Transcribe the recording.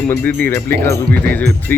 મંદિરની રેપ્લિકાઝ ઊભી થઈ છે.